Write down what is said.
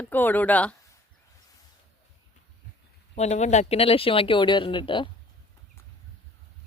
ഓടൂടാ. മോനമ്മ ഡക്കിനെ ലക്ഷ്യമാക്കി ഓടി വരുന്നുണ്ട് കേട്ടോ.